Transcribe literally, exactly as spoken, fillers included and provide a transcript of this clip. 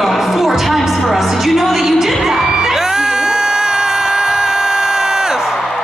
Four times for us. Did you know that you did that? Thank you.